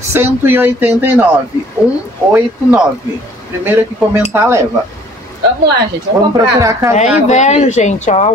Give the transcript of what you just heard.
189. 189. Primeiro que comentar, leva. Vamos lá, gente. Vamos procurar casaco. É inverno, gente, ó.